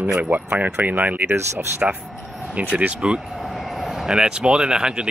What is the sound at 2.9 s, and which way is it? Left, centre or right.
Speech, centre.